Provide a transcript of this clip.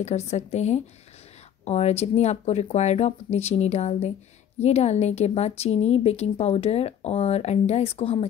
कर सकते हैं और जितनी आपको रिक्वायर्ड हो आप उतनी चीनी डाल दें। ये डालने के बाद चीनी, बेकिंग पाउडर और अंडा, इसको हम।